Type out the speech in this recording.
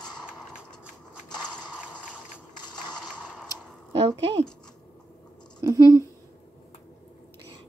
Okay.